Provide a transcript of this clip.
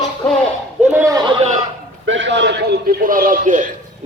15,000 বেকার এখন ত্রিপুরা রাজ্যে।